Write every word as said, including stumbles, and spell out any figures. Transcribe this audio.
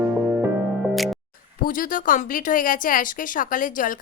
পুজো তো কমপ্লিট হয়ে গেছে। আজকে সকালের জল।